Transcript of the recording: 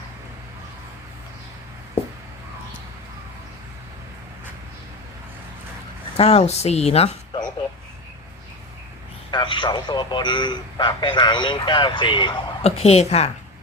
94เนาะ สองตัว ครับสองตัวบนฝากไปหางหนึ่ง94 โอเคค่ะ